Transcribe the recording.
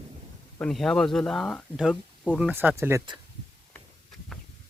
पण ह्या बाजूला ढग पूर्ण साचलेत.